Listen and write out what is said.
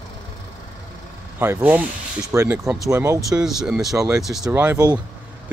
Hi everyone, it's Braden at Crompton Way Motors, and this is our latest arrival.